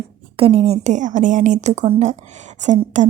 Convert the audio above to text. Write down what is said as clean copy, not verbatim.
நினைத்து அவரை அணைத்து கொண்டாள். தன்.